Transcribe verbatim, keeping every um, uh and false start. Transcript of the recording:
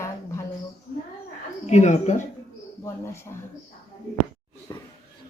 ভালো হোক। কি নাম আপনার? বন্যা সাহা।